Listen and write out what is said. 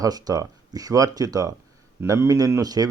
హస్త విశ్వార్చిత నమ్మి నిన్ను.